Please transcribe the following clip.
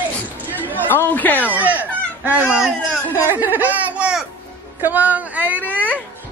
On camera. Hey, Mom. Come on, 80.